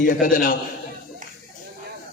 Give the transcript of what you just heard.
ಕದನ.